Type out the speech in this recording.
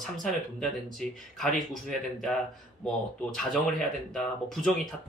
참산을 돈다든지 가리구수해야 된다, 뭐 또 자정을 해야 된다, 뭐 부정이 탔다.